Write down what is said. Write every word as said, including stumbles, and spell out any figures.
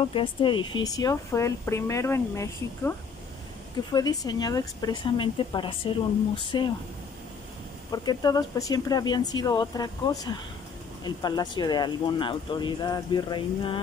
Que este edificio fue el primero en México que fue diseñado expresamente para ser un museo, porque todos pues siempre habían sido otra cosa, el palacio de alguna autoridad virreinal.